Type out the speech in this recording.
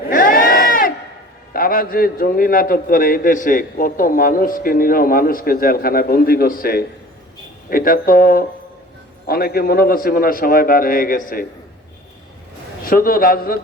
তারা যে জঙ্গি নাটক করে এই দেশে কত মানুষকে, নিরীহ মানুষকে জেলখানায় বন্দি করছে, এটা তো অনেকে মনে করছে মনে হয় সবাই বার হয়ে গেছে। শুধু রাজনৈতিক।